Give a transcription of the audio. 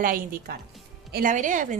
La IndyCar. En la vereda.